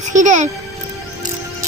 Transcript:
ছিঁড়ে।